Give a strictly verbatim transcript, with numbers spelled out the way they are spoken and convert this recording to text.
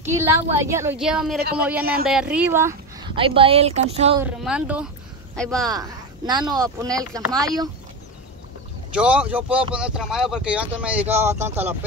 Aquí el agua ya lo lleva, mire cómo vienen de arriba. Ahí va él cansado remando. Ahí va Nano a poner el trasmayo. Yo, yo puedo poner trasmayo porque yo antes me dedicaba bastante a la pesca.